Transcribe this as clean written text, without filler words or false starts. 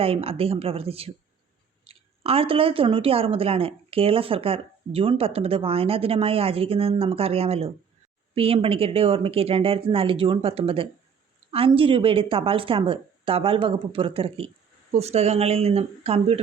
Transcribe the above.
അദ്ദേഹം പ്രവർത്തിച്ചു. 1996 മുതലാണ് കേരള സർക്കാർ ജൂൺ 19 വായനാ ദിനമായി ആചരിക്കുന്നതെന്ന് നമുക്കറിയാമല്ലോ. PM പണിക്കരുടെ ഓർമ്മയ്ക്ക് 2004 ജൂൺ 19 5 രൂപയുടെ തപാൽ സ്റ്റാമ്പ് തപാൽ വകുപ്പ് പുറത്തിറക്കി. പുസ്തകങ്ങളിൽ നിന്നും കമ്പ്യൂട്ടർ.